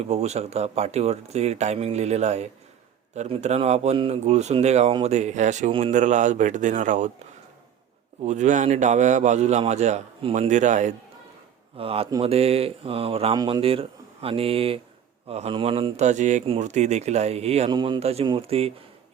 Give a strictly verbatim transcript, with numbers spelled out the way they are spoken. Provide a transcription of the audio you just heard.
बघू शकता, पाठीवरती टायमिंग लिहिलेलं आहे. तर मित्रांनो, आपण गुळसुंदे गावामध्ये ह्या शिवमंदिराला आज भेट देणार आहोत. उजव्या आणि डाव्या बाजूला माझ्या मंदिरं आहेत. आतमध्ये राम मंदिर आणि हनुमंताची एक मूर्ती देखील आहे. ही हनुमंताची मूर्ती.